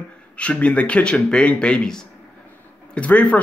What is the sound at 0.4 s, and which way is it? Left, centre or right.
Speech, left.